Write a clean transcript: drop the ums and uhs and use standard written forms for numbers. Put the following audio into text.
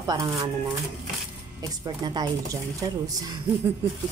Parang ano na, expert na tayo dyan. Charus.